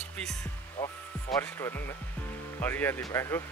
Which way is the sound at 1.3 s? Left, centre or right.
Centre.